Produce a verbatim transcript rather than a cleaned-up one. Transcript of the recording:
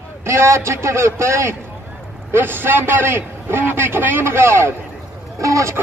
The object of their faith is somebody who became a god, who was